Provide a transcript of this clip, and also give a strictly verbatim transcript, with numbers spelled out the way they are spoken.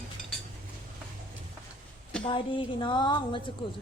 สบายดีพี่น้องมาจุกุ